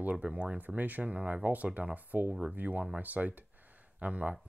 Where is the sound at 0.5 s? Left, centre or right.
Right.